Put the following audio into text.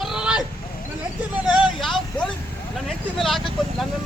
ನನ್ನ ಹೆಂಡತಿ ಮೇಲೆ ಯಾವ ಗೋಳಿ ನನ್ನ ಹೆಂಡತಿ ಮೇಲೆ ಹಾಕಕ್ ಬಂದು ನನ್ನ.